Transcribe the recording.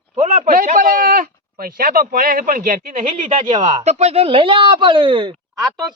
બોલો. નહીં પડે. પૈસા તો પડે છે, પણ ઘેરથી નહીં લીધા જેવા. તો પછી લઈ લેવા પડે. આ તો.